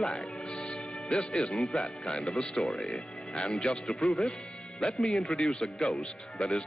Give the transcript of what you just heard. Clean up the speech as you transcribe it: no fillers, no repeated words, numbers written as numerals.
Relax. This isn't that kind of a story. And just to prove it, let me introduce a ghost that is